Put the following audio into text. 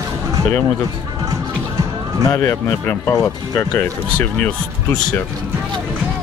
Прям этот нарядная прям палатка какая-то. Все в нее тусят.